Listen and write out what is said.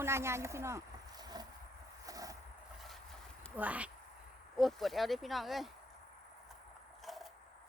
นอาญาอยู่พี่น้อง ว้าย โอ้ยปวดเอวเด้พี่น้องเอ้ย